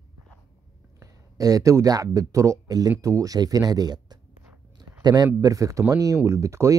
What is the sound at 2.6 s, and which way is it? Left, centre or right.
Speech, right.